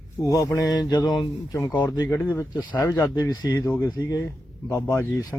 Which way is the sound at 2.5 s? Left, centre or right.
Left.